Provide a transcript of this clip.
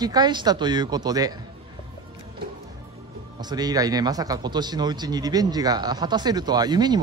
き返したということで、それ以来ね、まさか今年のうちにリベンジが果たせるとは夢にも。